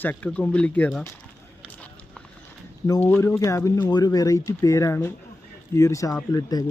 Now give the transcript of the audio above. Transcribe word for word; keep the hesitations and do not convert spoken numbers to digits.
ചക്കക്കൊമ്പിൽ കയറാം. പിന്നെ ഓരോ ക്യാബിനും ഓരോ വെറൈറ്റി പേരാണ് ഈ ഒരു ഷാപ്പിലിട്ടേക്കുന്നത്.